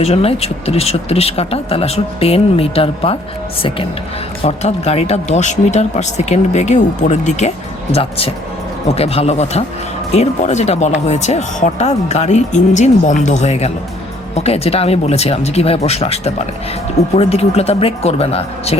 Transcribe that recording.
প্রয়োজন নাই, 36 36 কাটা, তাহলে আসলে 10 metre per second, অর্থাৎ গাড়িটা 10 metre per second বেগে উপরের দিকে যাচ্ছে। ওকে, ভালো কথা। এরপরে যেটা বলা হয়েছে, হঠাৎ গাড়ির ইঞ্জিন বন্ধ হয়ে গেল। ওকে, যেটা আমি বলেছিলাম যে কীভাবে প্রশ্ন আসতে পারে, উপরের দিকে উঠলে তা ব্রেক করবে না, সেখানে।